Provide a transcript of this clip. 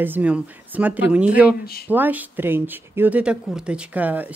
Возьмем. Смотри, у нее плащ тренч и вот эта курточка.